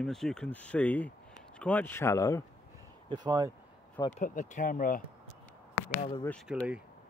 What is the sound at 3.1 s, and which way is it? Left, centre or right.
Speech, centre.